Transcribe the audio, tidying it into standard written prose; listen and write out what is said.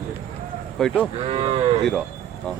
520. ಹಾಂ.